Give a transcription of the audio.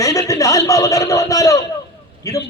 ദൈവത്തിന്റെ ആത്മാവ് കടന്നു വന്നാലോ? ഇതും.